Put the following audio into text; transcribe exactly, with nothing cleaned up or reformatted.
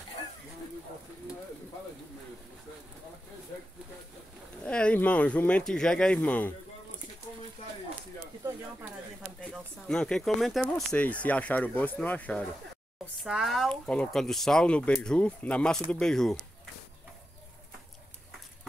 É, irmão, jumento e jegue é irmão. Agora você comenta aí se Então, deu uma paradinha pra me pegar o sal. Não, quem comenta é vocês, se acharam o bolso, não acharam. O sal. Colocando sal no beiju, na massa do beiju.